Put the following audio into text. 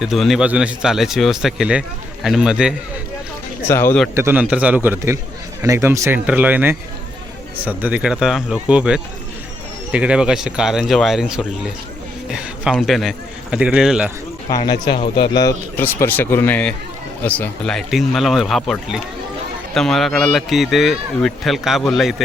ते दोन्ही बाजूने अशी चालायची व्यवस्था केली आहे आणि मध्ये चा हौद वाटते, तो नंतर चालू करतील. आणि एकदम सेंटर लाईन आहे. सध्या तिकडे आता लोक उभे आहेत. तिकडे बघा, असे कारंजे वायरिंग सोडलेली आहे. फाउंटेन आहे आणि तिकडे लिहिलेलं, पाण्याच्या हौदाला स्पर्श करू नये असं. लायटिंग मला भाप वाटली. तर मला कळालं की इथे विठ्ठल का बोलला इथे.